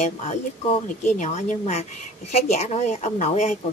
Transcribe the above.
Ở với con này kia nhỏ, nhưng mà khán giả nói ông nội ai còn.